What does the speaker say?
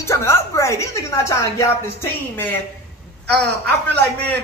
Trying to upgrade. These niggas not trying to get off this team, man. I feel like, man,